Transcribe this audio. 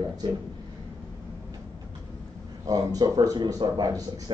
Activity. So first we're going to start by just